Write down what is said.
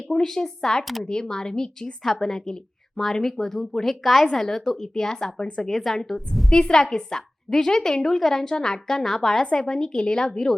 1960 मध्ये मार्मिकची स्थापना केली. मार्मिकमधून पुढे काय झालं तो इतिहास आपण सगळे जाणतोच. तिसरा किस्सा, विजय तेंडुलकरांच्या नाटकांना बाळासाहेबांनी केलेला विरोध.